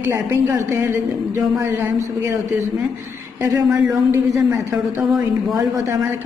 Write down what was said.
Clapping करते हैं जो हमारे राइम्स वगैरह होते हैं उसमें, या फिर हमारा long division method होता है वो इन्वॉल्व होता है हमारे।